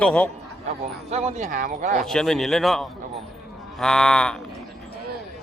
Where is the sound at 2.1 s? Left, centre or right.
Centre.